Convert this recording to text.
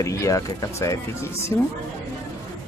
Che cazzo è, fichissimo.